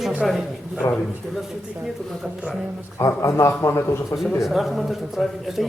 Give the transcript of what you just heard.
Праведник. Праведник. У нас святых нету, но это праведник. А Нахман это уже фамилия? Нахман это праведник. Это.